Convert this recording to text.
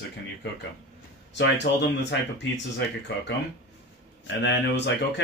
Can you cook them? So I told him the type of pizzas I could cook them. And then it was like, okay.